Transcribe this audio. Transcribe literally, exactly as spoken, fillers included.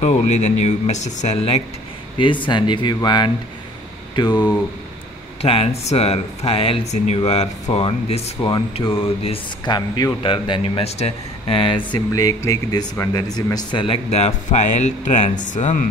Only, then you must select this, and if you want to transfer files in your phone, this phone to this computer, then you must uh, simply click this one, that is, you must select the file transfer.